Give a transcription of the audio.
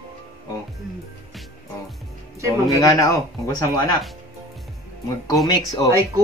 Oh. Oh. Oh, mga na oh. Magbasa mo anak. Mag-comics oh. Ay.